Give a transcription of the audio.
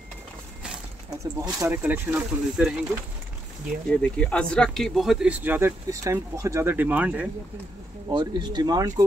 ऐसे बहुत सारे कलेक्शन आपको मिलते रहेंगे। ये देखिए अजरक की बहुत इस टाइम बहुत ज़्यादा डिमांड है और इस डिमांड को।